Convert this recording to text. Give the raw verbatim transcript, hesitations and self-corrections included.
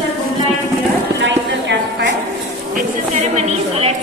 Bumla is here to light the campfire. It's a ceremony, so let's.